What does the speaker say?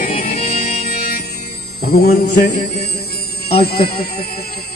भगवान से आज तक।